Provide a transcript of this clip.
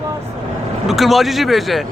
Bi kurmancî jî bêje.